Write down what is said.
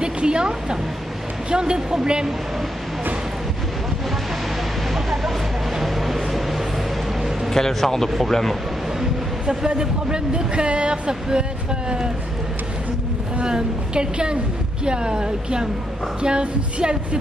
Des clientes qui ont des problèmes. Quel genre de problème? Ça peut être des problèmes de cœur, ça peut être quelqu'un qui a un souci avec ses